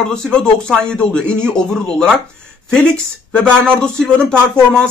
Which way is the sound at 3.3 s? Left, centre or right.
Centre.